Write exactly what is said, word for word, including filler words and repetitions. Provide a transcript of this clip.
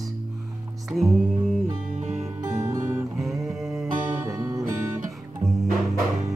Sleep in heavenly peace.